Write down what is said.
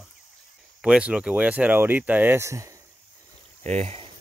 Pues lo que voy a hacer ahorita es